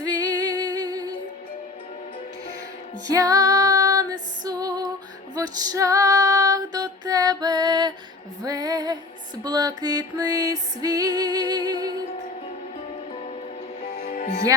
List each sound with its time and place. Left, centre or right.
0.0 s music: centre
3.1 s female singing: centre
5.3 s music: centre
13.9 s music: left